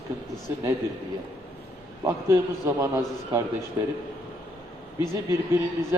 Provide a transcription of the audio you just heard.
Sıkıntısı nedir diye. Baktığımız zaman aziz kardeşlerim, bizi birbirimize